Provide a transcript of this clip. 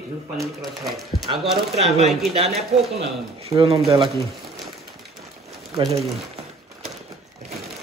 Panela de crochê. Agora o trabalho que dá não é pouco, não. Deixa eu ver o nome dela aqui. Vai aqui.